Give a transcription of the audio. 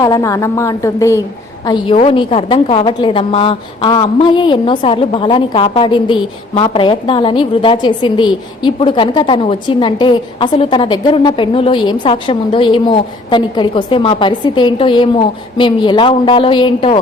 అలా నానమ్మ అంటుంది, అయ్యో నీకు అర్థం కావట్లేదమ్మా, ఆ అమ్మాయే ఎన్నోసార్లు బాలాని కాపాడింది, మా ప్రయత్నాలని వృధా చేసింది. ఇప్పుడు కనుక తను వచ్చిందంటే అసలు తన దగ్గరున్న పెన్నులో ఏం సాక్ష్యం ఉందో ఏమో, తను ఇక్కడికి వస్తే మా పరిస్థితి ఏంటో ఏమో, మేము ఎలా ఉండాలో ఏంటో.